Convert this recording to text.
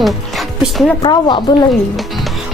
Допустим, направо або наліво.